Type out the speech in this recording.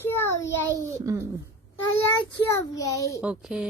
เชือกใหญ่ อืม เชือกใหญ่ โอเค